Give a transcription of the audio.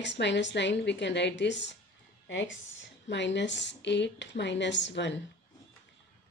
X minus 9, we can write this x minus 8 minus 1.